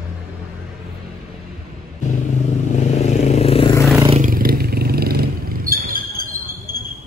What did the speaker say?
(no speech)